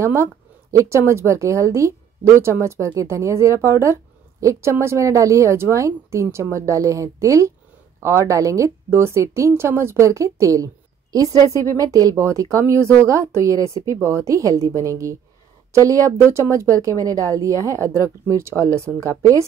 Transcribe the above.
नमक, 1 चम्मच भर के हल्दी, 2 चम्मच भर के धनिया जीरा पाउडर, 1 चम्मच मैंने डाली है अजवाइन, 3 चम्मच डाले हैं तिल और डालेंगे 2 से 3 चम्मच भर के तेल। इस रेसिपी में तेल बहुत ही कम यूज़ होगा तो ये रेसिपी बहुत ही हेल्दी बनेगी। चलिए अब 2 चम्मच भर के मैंने डाल दिया है अदरक, मिर्च और लहसुन का पेस्ट।